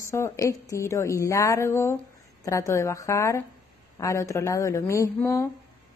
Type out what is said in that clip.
Estiro y largo, trato de bajar, al otro lado lo mismo.